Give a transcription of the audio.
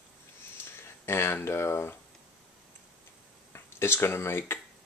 And it's going to make